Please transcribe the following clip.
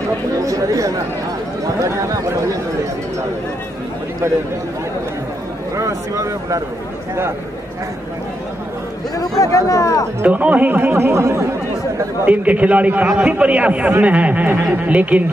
दोनों ही टीम के खिलाड़ी काफी प्रयास में हैं, लेकिन।